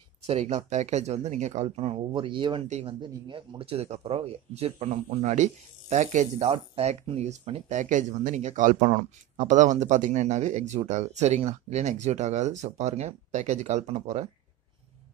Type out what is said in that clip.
சரிங்களா? பேக்கேஜ் வந்து நீங்கள் கால் பண்ணணும். ஒவ்வொரு ஈவெண்ட்டையும் வந்து நீங்கள் முடிச்சதுக்கப்புறம் எக்ஸிக்யூட் பண்ண முன்னாடி பேக்கேஜ் டாட் பேக்னு யூஸ் பண்ணி பேக்கேஜ் வந்து நீங்கள் கால் பண்ணணும். அப்போ தான் வந்து பார்த்தீங்கன்னா என்ன ஆகுது, எக்ஸிக்யூட் ஆகுது. சரிங்களா? இல்லைன்னா எக்ஸிக்யூட் ஆகாது. ஸோ பாருங்கள், பேக்கேஜ் கால் பண்ண போகிறேன்.